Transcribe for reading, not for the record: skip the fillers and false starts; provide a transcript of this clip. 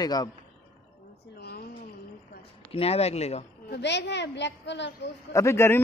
लेगा अब कि नया बैग लेगा? तो बैग है ब्लैक कलर का उसको। अबे गर्मी।